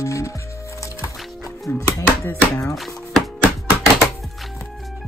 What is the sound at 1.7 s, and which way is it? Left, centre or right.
Music, left.